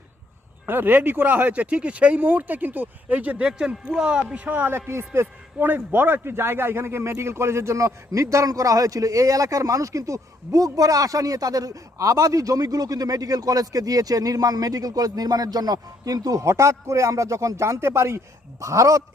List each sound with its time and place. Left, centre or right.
0.6 s a man's voice: right